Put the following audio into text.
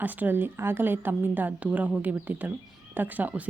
ಅಷ್ಟರಲ್ಲಿ ಆಗಲೇ ತಮ್ಮಿಂದ ದೂರ ಹೋಗಿಬಿಟ್ಟಿದ್ದಳು. ತಕ್ಷ.